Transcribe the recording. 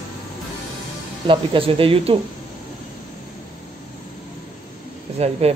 La aplicación de YouTube. Entonces ahí vemos.